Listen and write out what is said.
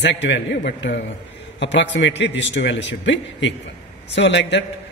Exact value, but approximately these two values should be equal. So like that.